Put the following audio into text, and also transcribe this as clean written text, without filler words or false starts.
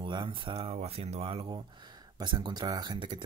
Mudanza o haciendo algo, vas a encontrar a gente que te